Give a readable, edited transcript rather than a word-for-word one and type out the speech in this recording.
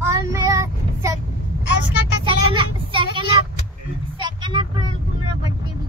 और मेरा 2 अप्रैल को मेरा बर्थडे भी।